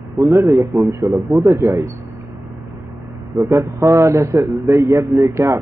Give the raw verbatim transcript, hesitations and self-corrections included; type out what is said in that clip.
Onları da yakmamış ola. Bu da caiz. Ve kad halefe Übey ibn Ka'b.